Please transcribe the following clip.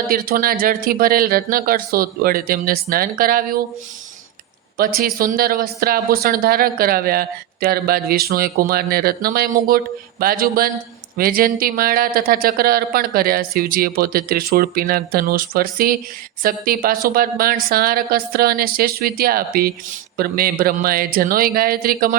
તીર્થોના જળથી ભરેલ રત્નકળશો વડે તેમને સ્નાન કરાવ્યું. પછી સુંદર વસ્ત્ર આભૂષણ ધારણ કરાવ્યા. ત્યારબાદ વિષ્ણુએ કુમારને રત્નમય મુકુટ, બાજુબંધ, વૈજયંતી માળા તથા ચક્ર અર્પણ કર્યા. શિવજીએ પોતે ત્રિશૂળ, પિનાક, ધનુષ, ફરસી, શક્તિ, પાશુપાત બાણ, સંહારક અસ્ત્ર અને શેષ વિદ્યા આપી. બ્રહ્માએ જનોઈ, ગાયત્રી, કમળ.